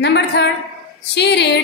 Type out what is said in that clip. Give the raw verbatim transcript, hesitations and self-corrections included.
Number third, she read.